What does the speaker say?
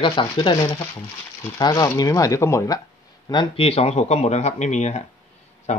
ก็สั่งซื้อได้เลยนะครับผมสินค้าก็มีไม่มากเดี๋ยวก็หมดอีกละนั้น P26 ก็หมดแล้วนะครับไม่มีนะฮะ สั่ง